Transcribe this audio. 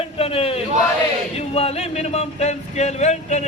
వెంటనే ఇవ్వాలి. Minimum time scale వెంటనే.